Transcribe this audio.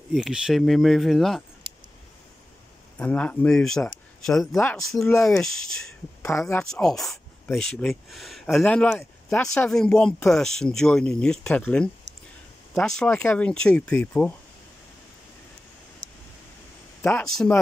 You can see me moving that, and that moves that. So that's the lowest power, that's off basically. And then like that's having one person joining you pedalling. That's like having two people. That's the